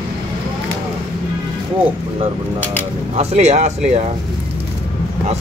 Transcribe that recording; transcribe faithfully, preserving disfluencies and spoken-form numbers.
Nah, uh, benar-benar asli ya, asli ya.